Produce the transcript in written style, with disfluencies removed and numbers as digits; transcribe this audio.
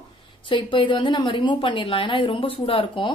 So இப்போ இது வந்து நம்ம ரிமூவ் பண்ணிடலாம், ஏன்னா இது ரொம்ப சூடாக இருக்கும்.